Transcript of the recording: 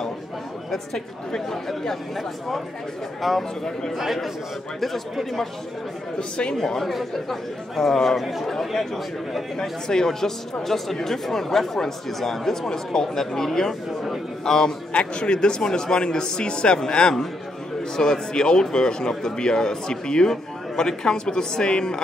Let's take a quick look at the next one. I think this is pretty much the same one. Say, or just a different reference design. This one is called NetMedia. Actually, this one is running the C7M, so that's the old version of the VIA CPU, but it comes with the same